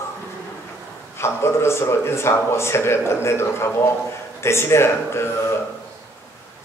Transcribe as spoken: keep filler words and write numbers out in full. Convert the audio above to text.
한 번으로 서로 인사하고 세배 끝내도록 하고, 대신에 그.